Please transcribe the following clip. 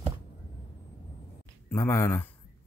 Mama no.